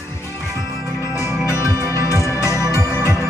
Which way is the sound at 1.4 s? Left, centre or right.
Left.